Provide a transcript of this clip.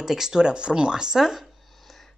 Textură frumoasă.